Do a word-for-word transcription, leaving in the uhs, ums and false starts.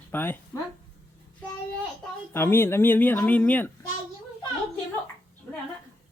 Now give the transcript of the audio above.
ไป มา เอามีดเอามีดเมียนเอามีดเมียน ลูกทิมลูกแล้วนะ